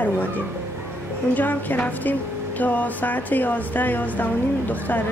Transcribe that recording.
اومدیم. اونجا هم که رفتیم تا ساعت 11، 11:30 دختر.